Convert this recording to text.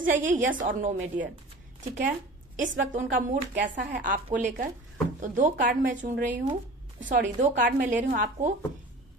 जाइए यस और नो में डियर, ठीक है। इस वक्त उनका मूड कैसा है आपको लेकर, तो दो कार्ड मैं चुन रही हूँ, सॉरी दो कार्ड मैं ले रही हूँ आपको।